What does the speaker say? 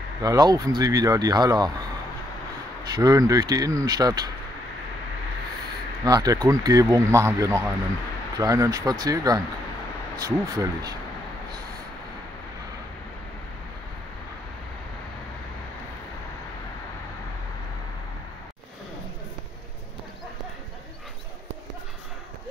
Da laufen sie wieder, die Haller. Schön durch die Innenstadt. Nach der Kundgebung machen wir noch einen kleinen Spaziergang. Zufällig.